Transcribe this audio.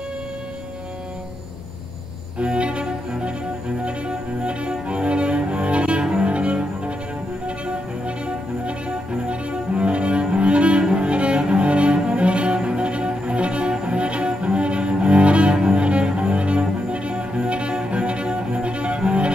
(no speech)